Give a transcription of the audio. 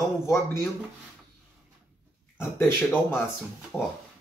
Então, vou abrindo até chegar ao máximo, ó.